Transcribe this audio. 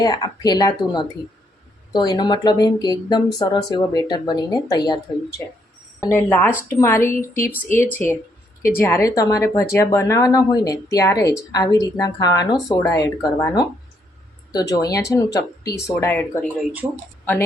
ફેલાતું નથી. તો એનો મતલબ એમ કે એકદમ સરસ એવો બેટર બનીને તૈયાર થયું છે. અને લાસ્ટ મારી ટિપ્સ એ છે કે જ્યારે તમારે ભજીયા બનાવવાના હોય ને ત્યારે જ આવી રીતના ખાવાનો સોડા એડ કરવાનો. તો જો અહીંયા છે ને હું ચપટી સોડા એડ કરી રહી છું અને